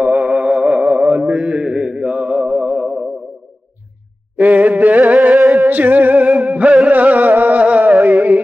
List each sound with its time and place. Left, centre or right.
0.0 s music: right
0.9 s mantra: right
1.3 s mantra: right
4.4 s a sound: right
5.7 s music: right